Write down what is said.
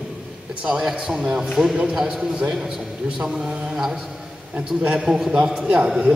Het zou echt zo'n voorbeeldhuis kunnen zijn, of zo'n duurzaam huis. En toen we hebben ook gedacht, ja, de hele